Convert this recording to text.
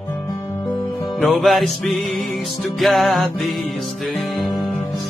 Nobody speaks to God these days.